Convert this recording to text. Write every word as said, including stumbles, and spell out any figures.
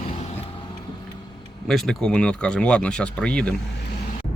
Ми ж нікому не откажемо. Ладно, зараз проїдемо.